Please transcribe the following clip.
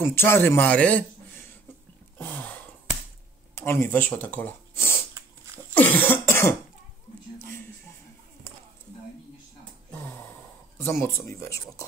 Czary mary. On mi weszła ta kola. Za mocno mi weszła.